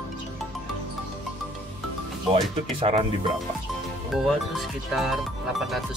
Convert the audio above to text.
Boa itu kisaran di berapa? Boa itu sekitar 800.